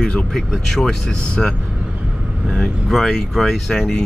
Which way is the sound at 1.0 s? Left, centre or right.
Left.